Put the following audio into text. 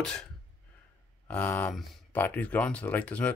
Battery's gone, so the light doesn't work.